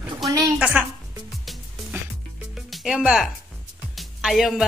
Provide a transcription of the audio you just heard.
Kuning. Kakak. Ayo Mbak. Ayo Mbak.